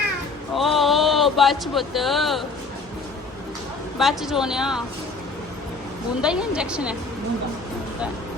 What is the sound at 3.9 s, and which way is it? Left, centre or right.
Speech, centre.